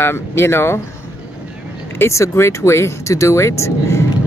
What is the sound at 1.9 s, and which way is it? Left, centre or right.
Speech, left.